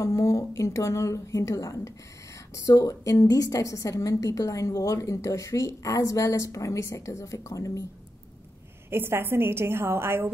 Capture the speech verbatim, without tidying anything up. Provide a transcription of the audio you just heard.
More internal hinterland. So in these types of settlement, people are involved in tertiary as well as primary sectors of economy. It's fascinating how I always